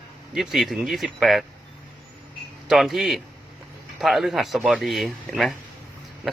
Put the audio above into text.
24ถึง28จรที่ พระฤหัสบดีเห็นไหม